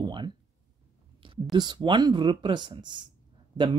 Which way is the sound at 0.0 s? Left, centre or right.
Centre.